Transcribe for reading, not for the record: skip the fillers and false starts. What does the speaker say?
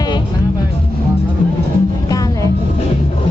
กล้าเลย